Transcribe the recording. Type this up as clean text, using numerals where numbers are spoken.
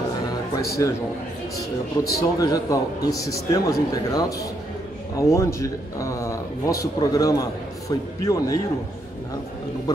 Quais sejam a produção vegetal em sistemas integrados, onde o nosso programa foi pioneiro, né, no